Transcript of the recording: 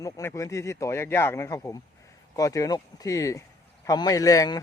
นกในพื้นที่ที่ต่อยากๆนะครับผม ก็เจอนกที่ทำไม่แรงนะ